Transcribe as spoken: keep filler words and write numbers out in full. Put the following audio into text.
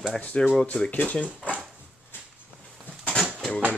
Back stairwell to the kitchen. And we're gonna